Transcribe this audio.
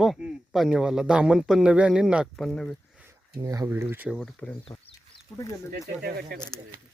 हो, पाणीवाला धामण पण नवे आणि नाग पण नवे. आणि हा व्हिडिओ शेवटपर्यंत. कुठे गेले?